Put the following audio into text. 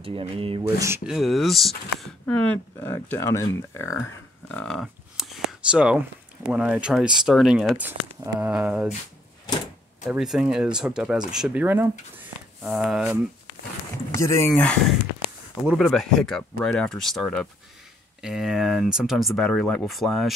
DME, which is right back down in there. So when I try starting it, everything is hooked up as it should be right now. Getting a little bit of a hiccup right after startup, and sometimes the battery light will flash.